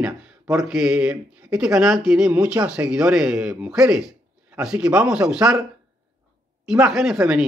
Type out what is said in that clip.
Porque este canal tiene muchos seguidores mujeres. Así que vamos a usar imágenes femeninas.